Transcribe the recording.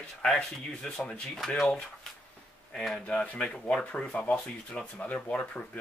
I actually use this on the Jeep build, and to make it waterproof. I've also used it on some other waterproof